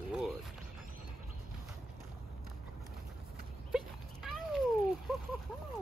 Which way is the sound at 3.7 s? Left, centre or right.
Centre.